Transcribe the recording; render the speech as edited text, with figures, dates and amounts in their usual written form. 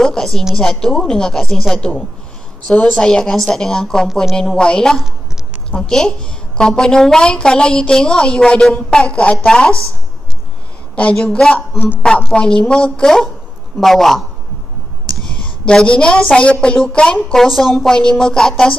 Kat sini satu dengan kat sini satu. So saya akan start dengan komponen Y lah. Okey, komponen Y kalau you tengok, you ada 4 ke atas dan juga 4.5 ke bawah. Jadinya saya perlukan 0.5 ke atas.